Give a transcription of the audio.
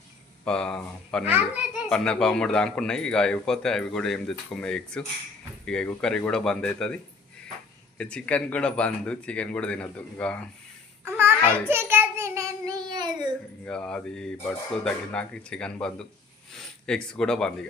12, 12, 13 దాకా ఉన్నాయి. ఇక అయిపోతే అవి కూడా ఏం తెచ్చుకోము ఎగ్స్. ఇక ఎగ్ కర్రీ కూడా బంద్ అవుతుంది. ఇక చికెన్ కూడా బంద్, చికెన్ కూడా తినద్దు ఇంకా. అది ఇంకా అది బర్డ్ ఫ్లూ తగ్గినాక చికెన్ బంద్, ఎగ్స్ కూడా బంద్ ఇక.